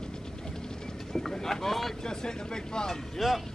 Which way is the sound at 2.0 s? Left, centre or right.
Left.